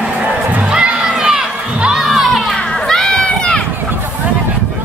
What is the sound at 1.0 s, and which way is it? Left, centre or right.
Crowd, centre.